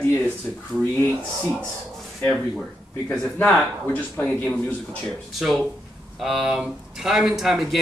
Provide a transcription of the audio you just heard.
Idea is to create seats everywhere, because if not, we're just playing a game of musical chairs. So time and time again,